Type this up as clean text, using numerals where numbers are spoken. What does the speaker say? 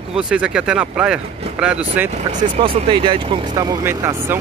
Com vocês aqui até na praia, Praia do Centro, para que vocês possam ter ideia de como que está a movimentação.